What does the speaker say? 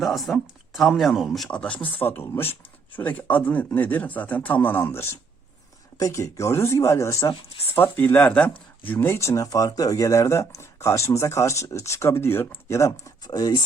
Aslında tamlayan olmuş, adlaşmış sıfat olmuş. Şuradaki adı nedir? Zaten tamlanandır. Peki gördüğünüz gibi arkadaşlar, sıfat fiiller de cümle içinde farklı ögelerde karşımıza karşı çıkabiliyor. Ya da